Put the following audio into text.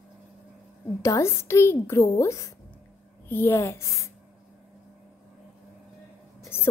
Does tree grows? Yes. So